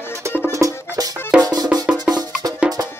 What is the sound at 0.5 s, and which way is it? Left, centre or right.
Music, right.